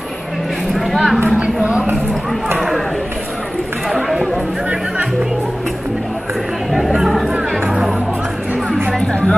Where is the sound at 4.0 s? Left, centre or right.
Centre.